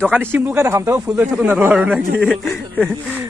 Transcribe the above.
কালি চিমলুকে দেখাম, তেওঁ ফুল তথ্যটো নাৰো আৰু নেকি?